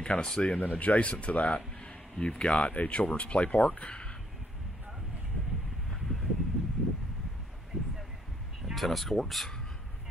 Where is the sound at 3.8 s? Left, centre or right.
Left.